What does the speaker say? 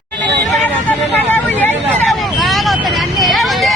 బాగా వస్తున్నాయి అన్ని.